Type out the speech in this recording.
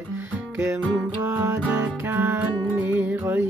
كم بعدك عني غير.